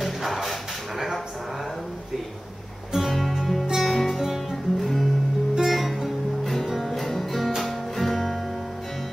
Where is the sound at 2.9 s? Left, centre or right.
Centre.